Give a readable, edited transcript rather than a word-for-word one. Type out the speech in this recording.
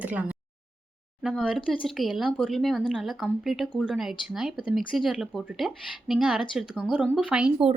எடுத்துக்கலாங்க. நம்ம வறுத்து வச்சிருக்க எல்லா பொருளுமே வந்து நல்லா கம்ப்ளீட்டாக கூல் டவுன் ஆயிடுச்சுங்க. இப்போ இந்த மிக்ஸி ஜாரில் போட்டுட்டு நீங்கள் அரைச்சி எடுத்துக்கோங்க. ரொம்ப ஃபைன் பவுடர்.